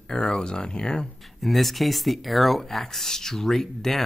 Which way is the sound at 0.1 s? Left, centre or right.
Left.